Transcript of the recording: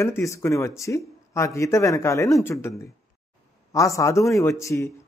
తీసుకుని వచ్చి ఆ గీత వెనకాలే నుంచుంటుంది. ఆ సాధువుని వచ్చి.